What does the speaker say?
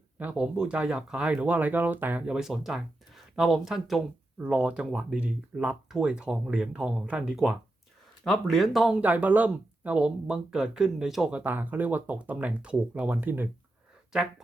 นะผมพูดจาหยาบคายหรือว่าอะไรก็แล้วแต่อย่าไปสนใจนะผมท่านจงรอจังหวะดีๆ รับถ้วยทองเหรียญทองของท่านดีกว่า นะครับเหรียญทองใหญ่เบ้อเริ่มนะผมบังเกิดขึ้นในโชคชะตาเขาเรียกว่าตกตำแหน่งถูกรางวัลที่1แจ็ค